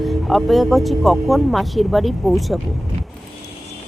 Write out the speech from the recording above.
অপেক্ষা করছি কখন মাসির বাড়ি পৌঁছাবো।